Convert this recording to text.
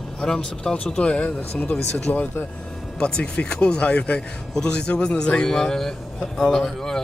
Adam se ptal, co to je, tak jsem mu to vysvětloval, že to je Pacific Coast Highway. Ho to sice vůbec nezajímá, ale... No, jo, já.